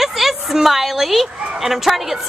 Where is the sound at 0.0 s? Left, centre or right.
Centre.